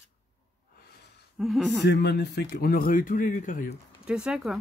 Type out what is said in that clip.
C'est magnifique. On aurait eu tous les Lucario. C'est ça, quoi.